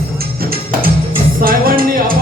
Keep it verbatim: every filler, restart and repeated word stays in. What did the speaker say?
साहेबांनी.